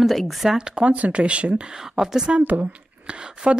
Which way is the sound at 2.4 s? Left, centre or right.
Right.